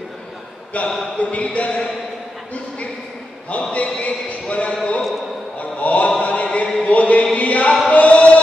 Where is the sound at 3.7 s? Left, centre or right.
Left.